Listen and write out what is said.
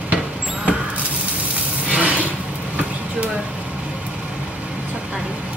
와, 비주얼 미쳤다리.